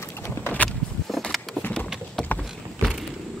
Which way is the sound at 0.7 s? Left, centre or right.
Centre.